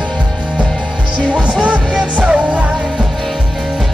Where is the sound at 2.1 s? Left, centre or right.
Right.